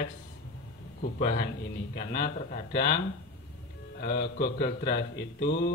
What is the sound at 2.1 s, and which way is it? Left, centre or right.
Speech, left.